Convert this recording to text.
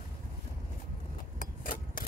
(no speech)